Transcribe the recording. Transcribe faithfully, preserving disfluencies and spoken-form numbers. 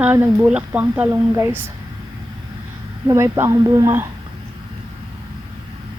Ah, nagbulak pa ang talong, guys. Gamay pa ang bunga.